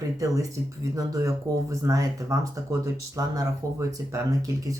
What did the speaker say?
Прийти лист, відповідно до якого ви знаєте, вам з такого числа нараховується певна кількість.